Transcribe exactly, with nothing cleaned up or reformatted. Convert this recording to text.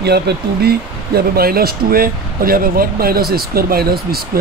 यहाँ पे to be, यहाँ पे माइनस टू ए और यहाँ पे one minus a square minus b square.